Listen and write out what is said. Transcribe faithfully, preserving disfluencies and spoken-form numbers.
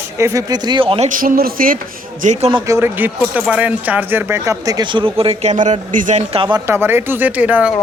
A fifty three অনেক সুন্দর set, যে কোনো কেউ গিফট করতে পারেন। চার্জের ব্যাকআপ থেকে শুরু করে ক্যামেরার design, cover টাভার A to Z এটা।